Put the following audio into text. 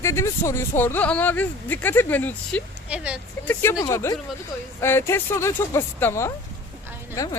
Dediğimiz soruyu sordu ama biz dikkat etmediğimiz için Evet. Bir tık yapamadık. Üstünde çok durmadık o yüzden. Test soruları çok basitti ama. Aynen. Değil mi?